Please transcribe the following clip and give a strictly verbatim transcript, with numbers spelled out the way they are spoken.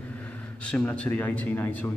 Similar to the eighteen eighty.